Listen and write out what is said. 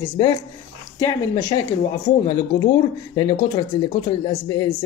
سباخ، تعمل مشاكل وعفونه للجذور، لأن كتره.